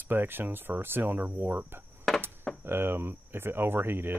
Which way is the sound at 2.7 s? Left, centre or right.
Right.